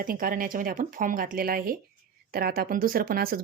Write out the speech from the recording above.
कारण याच्यामध्ये आपण फॉर्म घातलेला आहे. तर आता आपण दुसरं पण असंच.